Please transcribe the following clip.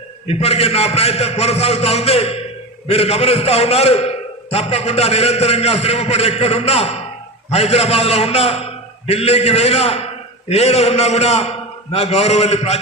ఇప్పటికే నా ప్రయత్నం కొనసాగుతా ఉంది, మీరు గమనిస్తా ఉన్నారు. తప్పకుండా నిరంతరంగా శ్రమపడి ఎక్కడున్నా, హైదరాబాద్ లో ఉన్నా, ఢిల్లీకి పోయినా, ఏడ ఉన్నా కూడా నా గౌరవల్లి.